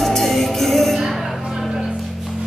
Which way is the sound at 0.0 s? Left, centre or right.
Centre.